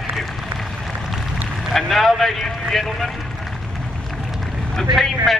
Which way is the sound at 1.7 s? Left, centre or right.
Centre.